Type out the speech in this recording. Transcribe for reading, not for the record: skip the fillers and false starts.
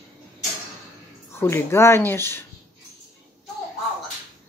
Хулиганишь.